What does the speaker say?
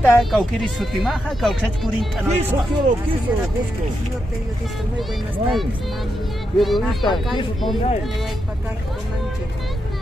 Kawkiris sutimaxa, kawksach purint'anwayta. Queso quiero, queso, Cusco. Señor periodista, muy buenas tardes, mami. Periodista, queso, ¿dónde hay? Pacaje Comanche.